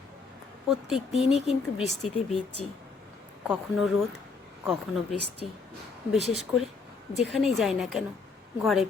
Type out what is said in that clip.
প্রত্যেক দিনই কিন্তু বৃষ্টিতে ভিজছি, কখনো রোদ কখনো বৃষ্টি। বিশেষ করে যেখানেই যাই না কেন ঘরে।